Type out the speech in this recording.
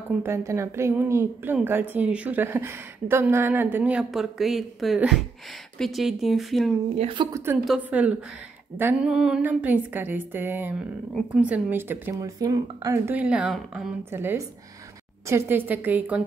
Acum pe Antena Play, unii plâng, alții înjură. Doamna Ana de nu i-a porcăit pe cei din film, i-a făcut în tot felul. Dar nu n-am prins care este, cum se numește primul film. Al doilea am înțeles. Cert este că îi.